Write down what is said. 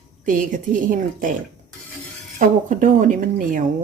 ตีกะทิให้มันแตก อะโวคาโดนี่มันเหนียว